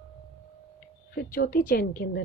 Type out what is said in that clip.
फिर चौथी चेन के अंदर।